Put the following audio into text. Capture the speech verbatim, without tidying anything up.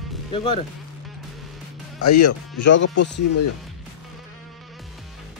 E agora? Aí, ó. Joga por cima aí, ó.